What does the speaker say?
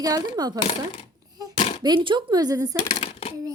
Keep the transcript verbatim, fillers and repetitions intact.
Geldin mi Alparslan? Beni çok mu özledin sen? Evet.